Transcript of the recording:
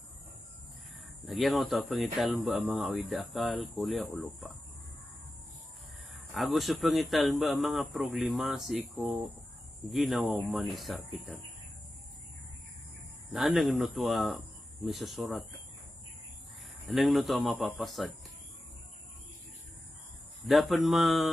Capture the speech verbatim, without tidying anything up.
Nagyang to pangital ba ang mga awida akal kuliya o lupa. Ago sa pangital ba ang mga problema si iko ginawa manisar kita. Naanang nutua misusurat. Anang nutua mapapasad. Dapat ma.